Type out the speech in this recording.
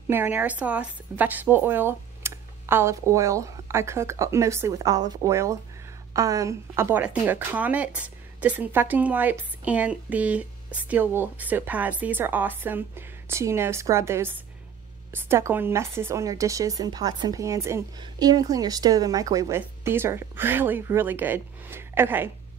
Marinara sauce, vegetable oil, olive oil. I cook mostly with olive oil. I bought a thing of Comet disinfecting wipes and the steel wool soap pads. These are awesome to, you know, scrub those stuck on messes on your dishes and pots and pans, and even clean your stove and microwave with. These are really, really good. Okay.